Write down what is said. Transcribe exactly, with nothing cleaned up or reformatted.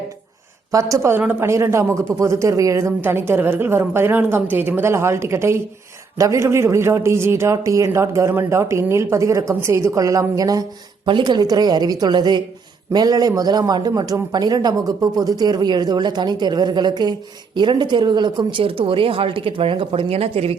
பத்து, பதினொன்று, பனிரெண்டாம் வகுப்பு பொதுத் தேர்வு எழுதும் தனித்தேர்வர்கள் வரும் பதினான்காம் தேதி முதல் ஹால் டிக்கெட்டை W W W dot T G dot T N dot government dot இன்னில் பதிவிறக்கம் செய்து கொள்ளலாம் என பள்ளிக்கல்வித்துறை அறிவித்துள்ளது. மேல்நிலை முதலாம் ஆண்டு மற்றும் பனிரெண்டாம் வகுப்பு பொதுத் தேர்வு எழுதவுள்ள தனித் தேர்வர்களுக்கு இரண்டு தேர்வுகளுக்கும் சேர்த்து ஒரே ஹால் டிக்கெட் வழங்கப்படும் என தெரிவிக்கப்பட்டுள்ளது.